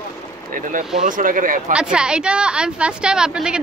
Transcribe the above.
এটা হলো 1500 টাকার। আচ্ছা, এটা আমি ফার্স্ট টাইম আপনাদেরকে।